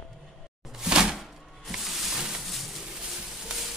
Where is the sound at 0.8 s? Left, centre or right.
Centre.